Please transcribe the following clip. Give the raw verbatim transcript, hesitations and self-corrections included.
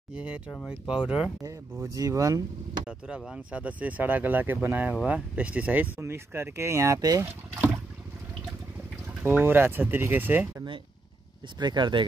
ये है turmeric powder, है भूजीवन धतूरा भांग सादा से सड़ा गला के बनाया हुआ पेस्टिसाइड। मिक्स करके यहाँ पे पूरा अच्छा तरीके से हमें स्प्रे कर देगा।